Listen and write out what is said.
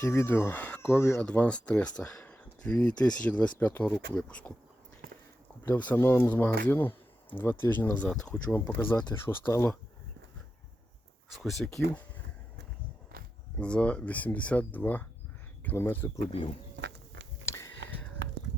Відео Kovy Advance 300 2025 року випуску. Куплявся новим з магазину 2 тижні назад. Хочу вам показати, що стало з косяків за 82 км пробігу.